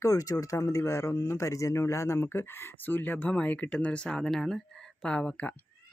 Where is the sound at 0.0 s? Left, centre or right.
Left.